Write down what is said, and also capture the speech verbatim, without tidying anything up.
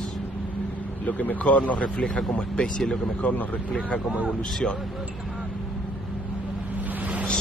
Lo que mejor nos refleja como especie, lo que mejor nos refleja como evolución.